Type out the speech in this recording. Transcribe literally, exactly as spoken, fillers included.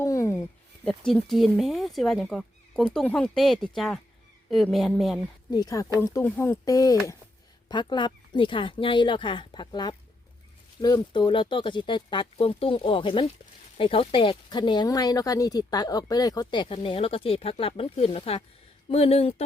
งแบบจีนๆแหม่สิว่าอย่างก็กวางตุ้งฮ่องเต้ติจ้าเออแมนแมนนี่ค่ะกวางตุ้งฮ่องเต้ ผักลับนี่ค่ะใหญ่แล้วค่ะ ผักลับ เริ่มโตแล้วต้อก็สิได้ตัดกวางตุ้งออกให้มันให้เขาแตกแขนงใหม่เนาะค่ะนี่ที่ตัดออกไปเลยเขาแตกแขนงแล้วก็สิให้ผักลับมันขึ้นเนาะค่ะมือหนึ่ง